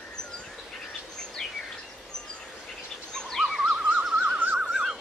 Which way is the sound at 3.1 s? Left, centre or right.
Centre.